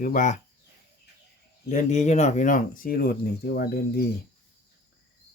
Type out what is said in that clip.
ถือว่า เดินดีอยู่เนาะพี่น้องซีรูดนี่ถือว่าเดินดี